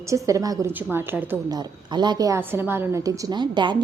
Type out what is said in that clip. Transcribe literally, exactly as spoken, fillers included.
Cinema గురించి మాట్లాడుతూ ఉన్నారు. అలాగే ఆ సినిమాలో నటించిన డానీ.